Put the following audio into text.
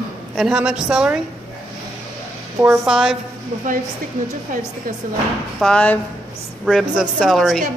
And how much celery? 4 or 5? 5 stick, not just 5 stick of celery. 5 ribs of celery.